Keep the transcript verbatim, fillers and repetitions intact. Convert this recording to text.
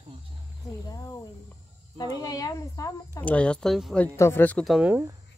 Cuidado, Willy. También allá donde estábamos. Allá está, ahí está fresco también.